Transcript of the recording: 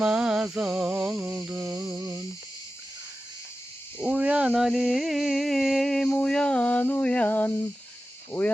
Oldun. Uyan Alim, uyan uyan. Uyan.